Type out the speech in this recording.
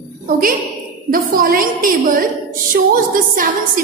Okay, the following table shows the 7